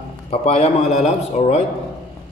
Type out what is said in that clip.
Papaya mga lalabs, alright.